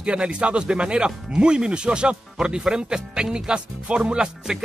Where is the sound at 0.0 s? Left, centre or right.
Right.